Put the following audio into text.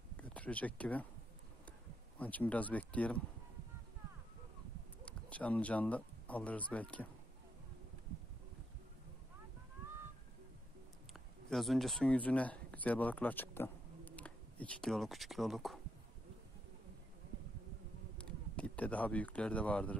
Götürecek gibi. Onun için biraz bekleyelim. Canlı canlı alırız belki. Biraz önce suyun yüzüne güzel balıklar çıktı. 2 kiloluk, 3 kiloluk. Dipte daha büyükleri de vardır.